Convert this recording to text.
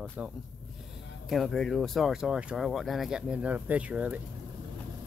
Or something. Came up here to the little sorry store. I walked down and got me another picture of it.